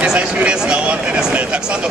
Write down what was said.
最終レースが終わってですね、たくさんの。